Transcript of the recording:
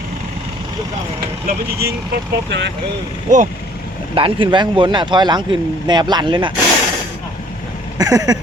แล้วมันจะยิงป๊อกๆใช่ไหม โอ้ ดันขึ้นไปข้างบนน่ะถอยหลังขึ้นแหนบหลั่นเลยน่ะ